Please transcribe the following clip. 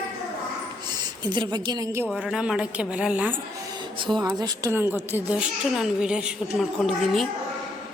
ಇದ್ರ ಬಗ್ಗೆ ನನಗೆ ವರ್ಣನೆ ಮಾಡೋಕ್ಕೆ ಬರಲ್ಲ. ಸೊ ಆದಷ್ಟು ನಂಗೆ ಗೊತ್ತಿದ್ದಷ್ಟು ನಾನು ವೀಡಿಯೋ ಶೂಟ್ ಮಾಡ್ಕೊಂಡಿದ್ದೀನಿ.